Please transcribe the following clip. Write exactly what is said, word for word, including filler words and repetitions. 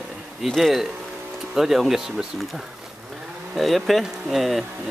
이제 어제 옮겨 심었습니다. 예, 옆에 예,